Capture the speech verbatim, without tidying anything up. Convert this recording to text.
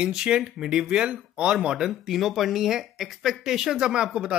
Ancient, medieval और modern तीनों पढ़नी है। एक्सपेक्टेशंस अब मैं आपको बता